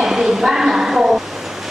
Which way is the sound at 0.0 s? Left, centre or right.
Centre.